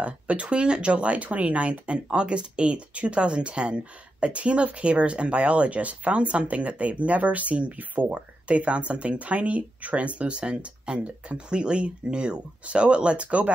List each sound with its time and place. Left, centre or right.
0.0 s speech: right